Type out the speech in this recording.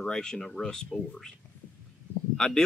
Of rust spores. I deal